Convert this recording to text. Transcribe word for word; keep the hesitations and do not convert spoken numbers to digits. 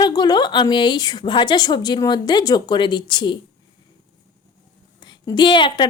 শাকগুলো আমি এই ভাজা সবজির মধ্যে যোগ করে দিচ্ছি। দিয়ে একটা।